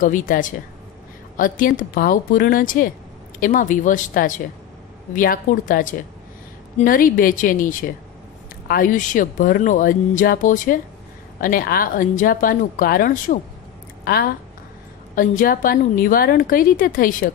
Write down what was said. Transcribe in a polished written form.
કવિતા છે. અત્યંત ભાવપૂર્ણ છે. એમાં વિવશતા છે, વ્યાકુળતા છે, નરી બેચેની છે, આયુષ્યભરનો અંજાપો છે. અને આ અંજાપાનું કારણ શું? આ અંજાપાનું નિવારણ કઈ રીતે થઈ શકે?